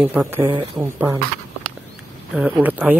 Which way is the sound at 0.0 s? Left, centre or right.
Centre.